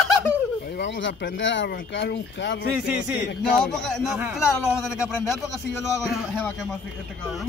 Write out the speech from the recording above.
Hoy vamos a aprender a arrancar un carro. Sí. No, porque, no, claro, lo vamos a tener que aprender porque si yo lo hago, no se va a quemar este cabrón.